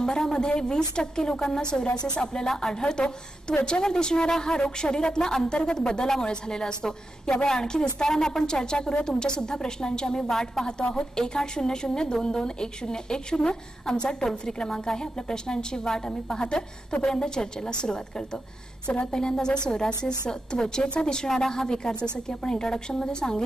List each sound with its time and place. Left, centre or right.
0.0 s a woman's voice: left
2.4 s speech: centre
2.8 s a woman's voice: left
10.8 s a woman's voice: left
16.4 s a woman's voice: left